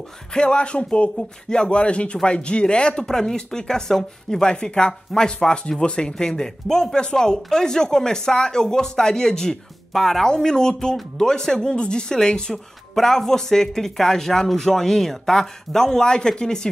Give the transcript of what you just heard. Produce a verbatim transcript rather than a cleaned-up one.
Relaxa um pouco e agora a gente vai direto para minha explicação e vai ficar mais fácil de você entender. Bom, pessoal, antes de eu começar, eu gostaria de parar um minuto, dois segundos de silêncio, para você clicar já no joinha, tá? Dá um like aqui nesse